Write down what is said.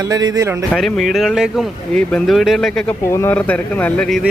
നല്ല രീതിയിലുണ്ട്. കാര്യം വീടുകളിലേക്കും ഈ ബന്ധുവീടുകളിലേക്കൊക്കെ പോകുന്നവരുടെ തിരക്ക് നല്ല രീതിയിൽ.